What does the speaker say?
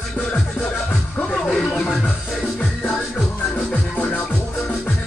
Tenemos más noche que la luna, no tenemos laburo, no tenemos.